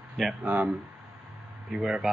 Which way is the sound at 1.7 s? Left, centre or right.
Centre.